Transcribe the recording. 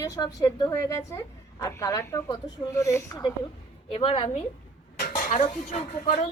সব সেদ্ধ হয়ে গেছে আর কালারটাও কত সুন্দর এসেছে দেখুন। এবার আমি আরও কিছু উপকরণ।